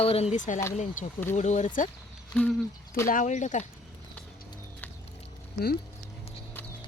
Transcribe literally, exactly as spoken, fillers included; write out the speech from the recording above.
वातावरण दिसायला लागले छकू रोडवरचं. तुला आवडलं का? हम्म?